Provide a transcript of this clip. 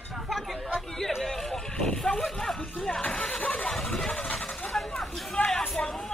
Paki paki yie na ɛkɔ. Sɛ wonya abotire a, woyɛ adeɛ. Wobɛnya abotire akɔ.